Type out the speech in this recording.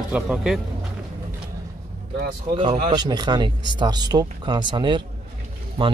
Электропакет, коробкаш механик, старт-стоп, кондиционер.